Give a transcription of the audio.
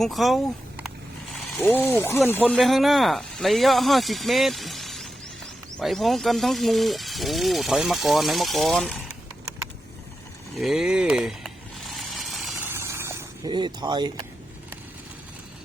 ของเขา โอ้เคลื่อนพลไปข้างหน้าระยะ50 เมตร ไปพร้อมกันทั้งหมู่โอ้ถอยมาก่อนถอยมาก่อน เย้ เฮ้ไทย